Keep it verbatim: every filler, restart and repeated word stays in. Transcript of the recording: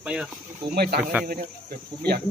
ไปอ่ะ กูไม่ตังค์เลยเนี่ยกูไม่อยาก